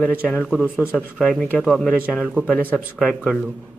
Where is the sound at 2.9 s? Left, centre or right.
Centre.